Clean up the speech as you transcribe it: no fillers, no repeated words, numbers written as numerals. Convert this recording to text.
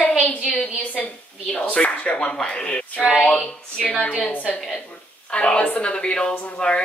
Hey Jude, you said Beatles. So you each get 1 point. Yeah. Right, you're not doing so good. I don't listen to the Beatles, I'm sorry.